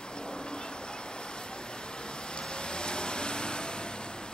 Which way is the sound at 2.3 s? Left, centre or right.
Left.